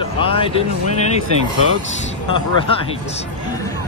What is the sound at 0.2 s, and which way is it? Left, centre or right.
Speech, centre.